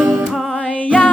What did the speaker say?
คอยยา